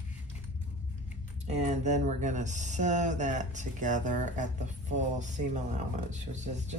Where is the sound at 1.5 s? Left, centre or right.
Centre.